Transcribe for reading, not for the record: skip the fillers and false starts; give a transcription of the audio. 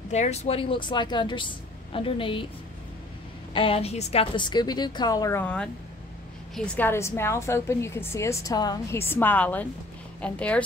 There's what he looks like underneath. And he's got the Scooby-Doo collar on. He's got his mouth open. You can see his tongue. He's smiling. And there's